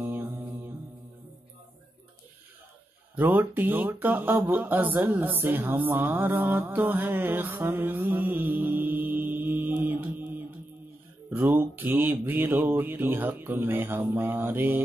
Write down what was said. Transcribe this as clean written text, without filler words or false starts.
रोटी का अब अज़ल से हमारा तो है खमीर, रूखी भी रोटी हक में हमारे।